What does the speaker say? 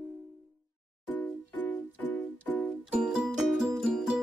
(no speech)